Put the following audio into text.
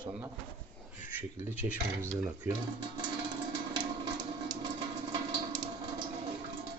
Sonra şu şekilde çeşmemizden akıyor.